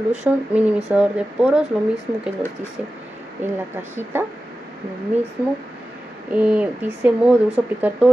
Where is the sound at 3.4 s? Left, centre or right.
Centre.